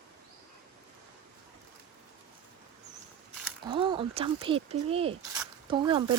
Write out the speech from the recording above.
อ๋อออมจำผิดพี่ๆตรงที่ออมไป